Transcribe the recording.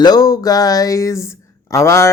Hello guys, আবার।